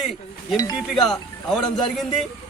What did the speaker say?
ఎంపీపీగా అవడం జరిగింది.